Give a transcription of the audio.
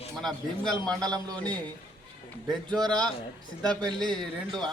మన భీమ్గల్ మండలంలోని బెజ్జోరా, సిద్ధపల్లి రెండు